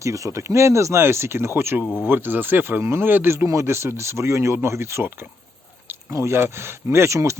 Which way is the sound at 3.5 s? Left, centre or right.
Right.